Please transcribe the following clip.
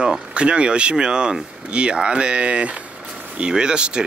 그냥 여시면 이 안에 이 weather strip.